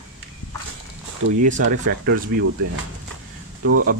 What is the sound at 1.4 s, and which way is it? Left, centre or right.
Speech, right.